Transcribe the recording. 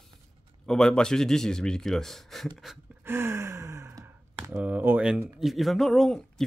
Oh, but seriously, this is ridiculous. Oh, and if I'm not wrong,